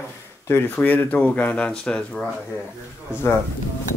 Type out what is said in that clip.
Dude, if we hear the door going downstairs, we're out of here. Is that?